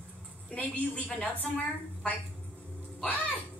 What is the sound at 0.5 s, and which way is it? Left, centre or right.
Speech, left.